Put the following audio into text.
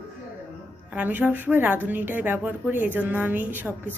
আর আমি সবসময় রাঁধুনিটাই ব্যবহার করি, এই জন্য আমি সব কিছু।